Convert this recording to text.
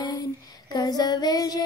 'Cause a vision.